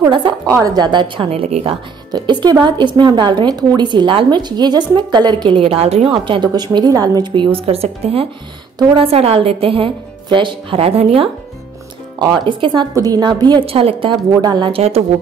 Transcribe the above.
थोड़ा सा और ज़्यादा अच्छा आने लगेगा। तो इसके बाद इसमें हम डाल रहे हैं थोड़ी सी लाल मिर्च। ये जस्ट मैं कलर के लिए डाल रही हूँ, आप चाहें तो कश्मीरी लाल मिर्च भी यूज़ कर सकते हैं। थोड़ा सा डाल देते हैं फ्रेश हरा धनिया, और इसके साथ पुदीना भी अच्छा लगता है, वो डालना चाहे तो वो।